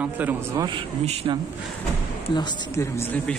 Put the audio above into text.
Jantlarımız var. Michelin lastiklerimizle bir.